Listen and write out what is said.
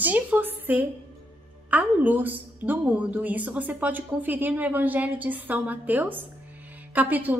De você a luz do mundo. Isso você pode conferir no Evangelho de São Mateus, capítulo